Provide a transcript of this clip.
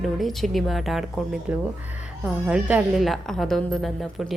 ನೋಡಿ ಚಿನ್ನಿಮ ಆಟ ಆಡ್ಕೊಂಡಿದ್ಲು, ಅಳ್ತಾ ಇರಲಿಲ್ಲ, ಅದೊಂದು ನನ್ನ ಪುಣ್ಯ.